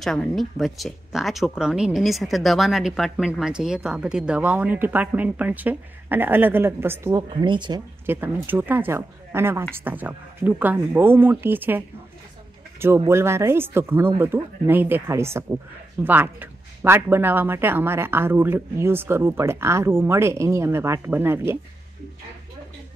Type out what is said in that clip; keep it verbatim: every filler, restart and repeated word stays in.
પંચાવનની વચ્ચે. તો આ છોકરાઓની એની સાથે દવાના ડિપાર્ટમેન્ટમાં જઈએ તો આ બધી દવાઓની ડિપાર્ટમેન્ટ પણ છે અને અલગ અલગ વસ્તુઓ ઘણી છે જે તમે જોતા જાઓ અને વાંચતા જાઓ. દુકાન બહુ મોટી છે, જો બોલવા રહીશ તો ઘણું બધું નહીં દેખાડી શકું. વાટ વાટ બનાવવા માટે અમારે આ રૂ યુઝ કરવું પડે. આ રૂ મળે એની અમે વાટ બનાવીએ.